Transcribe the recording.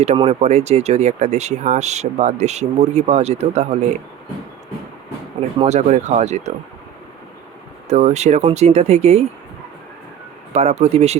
যেটা মনে পড়ে যে যদি একটা দেশি হাঁস বা দেশি মুরগি পাওয়া যেত তাহলে অনেক মজা করে খাওয়া যেত। তো সেরকম চিন্তা থেকেই পাড়া প্রতিবেশী।